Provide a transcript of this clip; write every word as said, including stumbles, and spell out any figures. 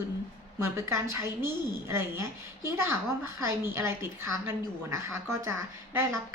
เหมือนเป็นการใช้หนี้อะไรอย่างเงี้ย ยิ่งถ้าหากว่าใครมีอะไรติดค้างกันอยู่นะคะ ก็จะได้รับ